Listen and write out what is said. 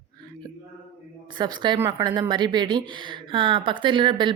Subscribe ಮಾಡ್ಕೊಳ್ಳೋದನ್ನ ಮರಿಬೇಡಿ. ಪಕ್ಕದಲ್ಲಿರೋ bell.